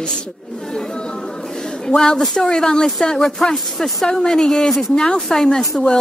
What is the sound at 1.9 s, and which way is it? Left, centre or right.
Speech, left.